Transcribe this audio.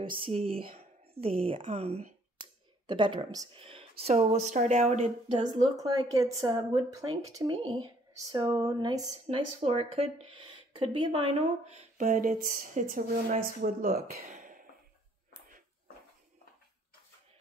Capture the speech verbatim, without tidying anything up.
See the, um, the bedrooms. So we'll start out. It does look like it's a wood plank to me. So nice, nice floor. It could, could be a vinyl, but it's, it's a real nice wood look.